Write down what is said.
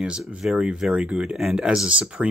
Is very, very good. And as a Supreme